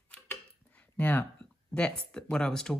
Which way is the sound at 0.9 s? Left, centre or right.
Left.